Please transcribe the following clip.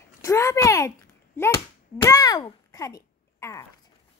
Drop it! Let go! Cut it out.